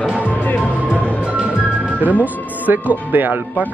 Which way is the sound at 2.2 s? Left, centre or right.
Right.